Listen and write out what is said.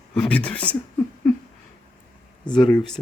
Обідався. Зарився.